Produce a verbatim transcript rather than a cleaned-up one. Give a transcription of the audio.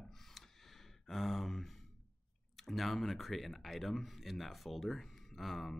Um, now I'm gonna create an item in that folder. Um,